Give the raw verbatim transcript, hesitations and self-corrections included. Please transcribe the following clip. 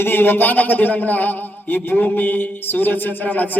ఇది ఒకానొక దినమున ఈ భూమి, సూర్యచంద్ర నక్ష.